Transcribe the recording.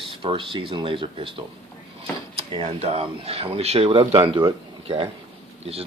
First season laser pistol. And I want to show you what I've done to it, okay? This is